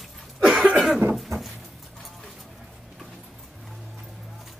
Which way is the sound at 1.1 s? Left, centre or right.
Centre.